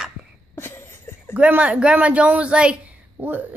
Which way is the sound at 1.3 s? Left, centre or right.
Right.